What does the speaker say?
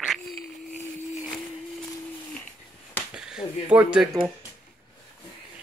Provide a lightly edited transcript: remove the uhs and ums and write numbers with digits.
Poor Tickle.